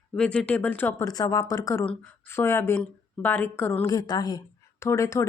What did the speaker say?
Vegetable चॉपरचा वापर करून soybean बारीक करून घेत आहे. थोडे थोडे.